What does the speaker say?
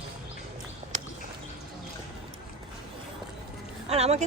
আর আমাকে।